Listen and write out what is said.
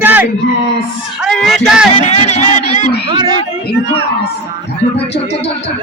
এখনো পর্যন্ত।